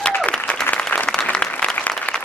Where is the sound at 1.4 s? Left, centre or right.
Centre.